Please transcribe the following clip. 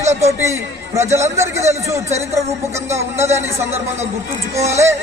తోటి ప్రజలందరికీ తెలుసు, చరిత్ర రూపకంగా ఉన్నదని సందర్భంగా గుర్తుంచుకోవాలి.